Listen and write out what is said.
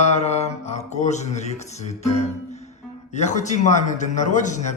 А кожен рік цвіте. Я хотів мамі день народження.